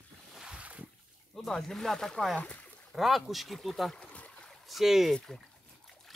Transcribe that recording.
Ну да, земля такая. Ракушки тут, все эти.